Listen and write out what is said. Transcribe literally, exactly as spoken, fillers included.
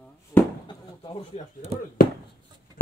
O Davruş yaşlı var özü.